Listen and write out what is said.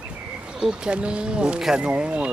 Au canon. Au canon.